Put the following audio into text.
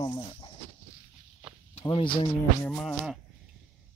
On that. Let me zoom in here. My